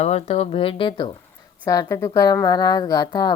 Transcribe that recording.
ताबडतोब भेट देतो. समर्थ तुकाराम महाराज गाथा.